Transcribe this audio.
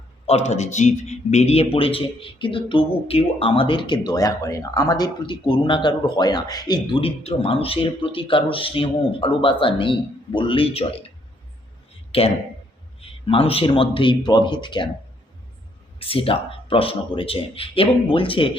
অর্থাৎ জিভ বেরিয়ে পড়েছে, কিন্তু তবু কেউ আমাদেরকে দয়া করে না, আমাদের প্রতি করুণা কারুর হয় না। এই দরিদ্র মানুষের প্রতি কারুর স্নেহ ভালোবাসা নেই বললেই চলে। কেন মানুষের মধ্যে এই প্রভেদ কেন, সেটা প্রশ্ন করেছে এবং বলছে।